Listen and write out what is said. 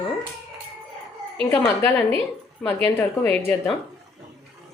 ఇంకా మగ్గాలండి, మగ్గేంత వరకు వెయిట్ చేద్దాం.